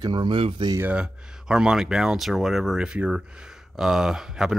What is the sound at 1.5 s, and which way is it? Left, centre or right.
Speech, centre.